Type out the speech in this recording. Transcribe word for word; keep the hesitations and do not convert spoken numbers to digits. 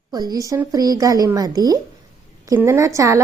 Pollution free గాలి మాది. కిందన చాలా.